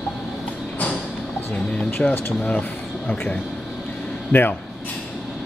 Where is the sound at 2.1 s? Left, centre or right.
Left.